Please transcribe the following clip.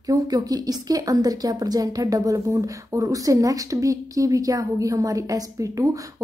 क्यों? क्योंकि इसके अंदर क्या प्रेजेंट है, डबल बॉन्ड, और उससे नेक्स्ट भी की भी क्या होगी हमारी sp2।